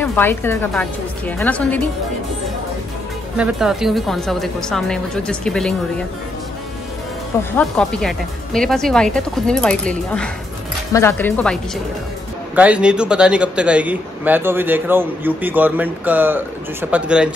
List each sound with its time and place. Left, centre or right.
0.0 s a woman's voice: centre
3.3 s a woman's voice: centre
7.5 s a woman's voice: centre
10.9 s a man's voice: centre